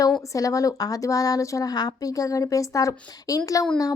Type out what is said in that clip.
సెలవులు ఆదివారాలు చాలా హ్యాపీగా గడిపేస్తారు. ఇంట్లో ఉన్న.